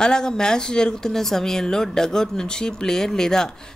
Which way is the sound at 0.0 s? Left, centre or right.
Centre.